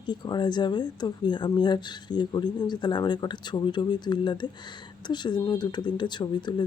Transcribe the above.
কি করা যাবে। তো আমি আর ইয়ে করিনি, যে তাহলে আমার কটা ছবি টবি তুললা দে। তো সেজন্য দুটো তিনটে ছবি তুলে।